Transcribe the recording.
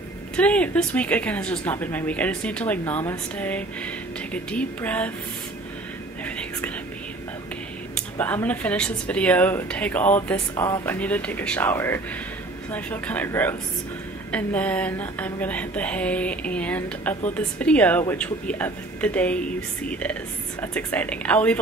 Today, this week, again, has just not been my week. I just need to like namaste, take a deep breath. Everything's gonna be okay. But I'm gonna finish this video, take all of this off. I need to take a shower because I feel kind of gross. And then I'm gonna hit the hay and upload this video, which will be up the day you see this. That's exciting. I'll leave